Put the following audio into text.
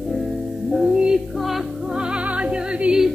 Никакая.